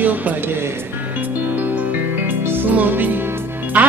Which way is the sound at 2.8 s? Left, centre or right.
Right.